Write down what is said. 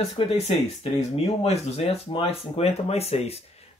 56, 3.000 mais 200 mais 50 mais 6.